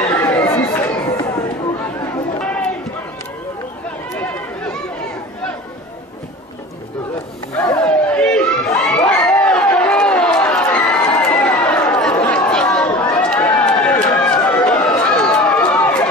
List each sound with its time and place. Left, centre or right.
0.1 s chatter: centre
1.0 s a sound: centre
4.2 s run: centre
7.5 s crowd: centre
14.1 s run: centre